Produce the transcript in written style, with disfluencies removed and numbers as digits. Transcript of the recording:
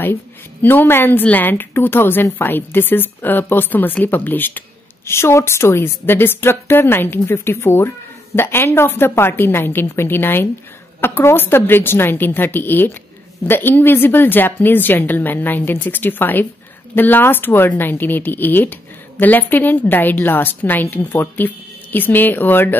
No Man's Land 2005. This is posthumously published. Short stories: The Destructor 1954, The End of the Party 1929, Across the Bridge 1938, The Invisible Japanese Gentleman 1965, The Last Word 1988, The Lieutenant Died Last 1940. इसमें word